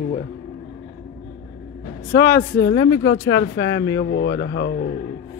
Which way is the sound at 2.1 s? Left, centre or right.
Left.